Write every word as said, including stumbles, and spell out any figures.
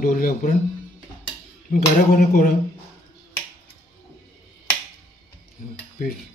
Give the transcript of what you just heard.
दवरल्या उपरांत तुमी घरा कडेन करा. पीठ.